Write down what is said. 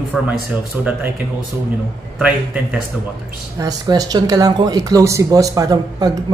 For myself so that I can also try and test the waters. Last question, kailangan kong i-close si boss para pag